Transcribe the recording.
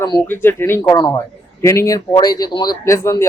মৌখিক যে ট্রেনিং করানো হয়, ট্রেনিংয়ের পরে যে তোমাকে প্লেসমেন্ট দেওয়া।